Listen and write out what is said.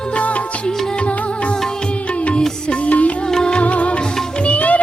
దాచిన నా యేసయ్యా. నీ.